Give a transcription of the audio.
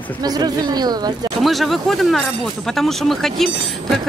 Ми зрозуміли вас. Мы же выходим на работу, потому что мы хотим.